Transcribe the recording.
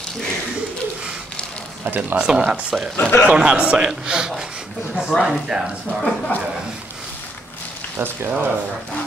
I didn't like that. Someone had to say it. Someone had to say it. Slide it down as far as it goes. Let's go.